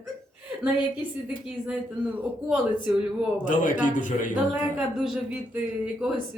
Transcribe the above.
На якійсь такій, знаєте, ну, околиці у Львова. Далекий дуже район. Далека дуже від якогось.